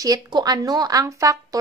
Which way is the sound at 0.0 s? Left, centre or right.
Right.